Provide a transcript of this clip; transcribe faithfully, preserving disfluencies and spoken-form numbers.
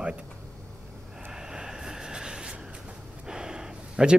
А